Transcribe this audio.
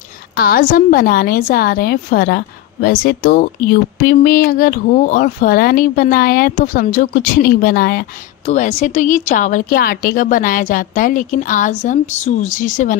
आज हम बनाने जा रहे हैं फरा। वैसे तो यूपी में अगर हो और फरा नहीं बनाया है तो समझो कुछ नहीं बनाया। तो वैसे तो ये चावल के आटे का बनाया जाता है, लेकिन आज हम सूजी से बना।